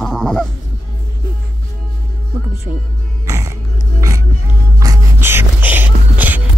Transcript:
Look at me.